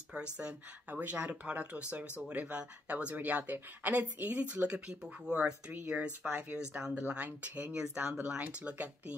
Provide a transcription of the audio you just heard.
Person. I wish I had a product or service or whatever that was already out there. And it's easy to look at people who are 3 years, 5 years down the line, 10 years down the line, to look at